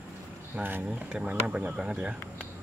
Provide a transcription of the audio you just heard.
Nah, ini temanya banyak banget ya.